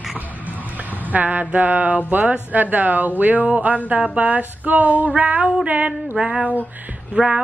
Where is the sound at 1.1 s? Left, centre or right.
Right.